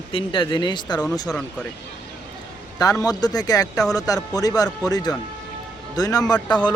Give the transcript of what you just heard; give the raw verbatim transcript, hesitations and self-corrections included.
তিনটা জিনিস তার অনুসরণ করে। তার মধ্য থেকে একটা হলো তার পরিবার পরিজন, দুই নম্বরটা হলো।